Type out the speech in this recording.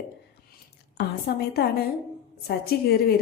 ആ സമയത്താണ് സച്ചി കയറി വരുന്നത്.